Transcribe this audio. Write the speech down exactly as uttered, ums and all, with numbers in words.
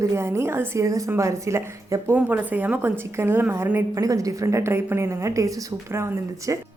பிரியாணி. அது சீரக சம்பா அரிசியில் எப்பவும் போல் செய்யாமல் கொஞ்சம் சிக்கனில் மேரினேட் பண்ணி கொஞ்சம் டிஃப்ரெண்ட்டாக ட்ரை பண்ணியிருந்தேங்க. டேஸ்ட்டு சூப்பராக வந்துருந்துச்சு.